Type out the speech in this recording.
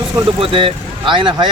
చూసుకుంటూ పోతే ఆయన.